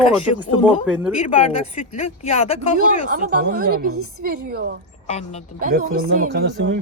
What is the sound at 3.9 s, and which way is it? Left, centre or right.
Speech, right.